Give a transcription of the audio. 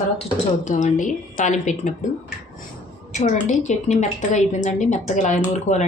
తర్వాత చూద్దామండి తాలింపు పెట్టినప్పుడు. చూడండి, చట్నీ మెత్తగా అయిపోయిందండి. మెత్తగా ఇలా నూరుకోవాలండి.